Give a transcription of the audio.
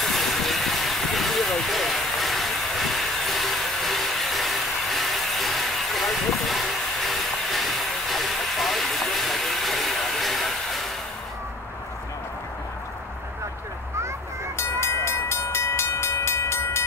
You can see it right there. I saw the video.